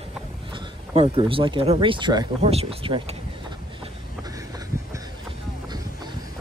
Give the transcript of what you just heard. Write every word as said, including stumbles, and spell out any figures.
Markers, like at a racetrack, a horse racetrack.